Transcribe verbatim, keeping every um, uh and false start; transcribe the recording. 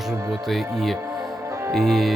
Бути і, і.